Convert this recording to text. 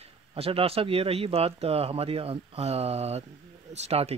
अच्छा डॉक्टर साहब, ये रही बात हमारी स्टार्टिंग।